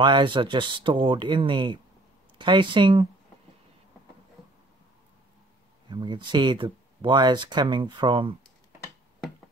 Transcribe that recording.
Wires are just stored in the casing, and we can see the wires coming from